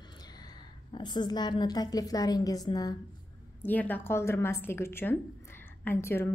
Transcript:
Sizlarni takliflaringizni yerda qoldirmaslik uchun antiurium.